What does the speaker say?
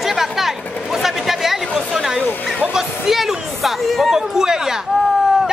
Bakali kosabitabe ya liboso na yo, okosielumuka, okokweya.